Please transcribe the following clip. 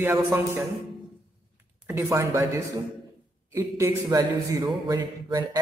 We have a function defined by this. It takes value 0 when